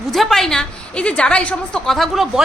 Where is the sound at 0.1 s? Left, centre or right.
Centre.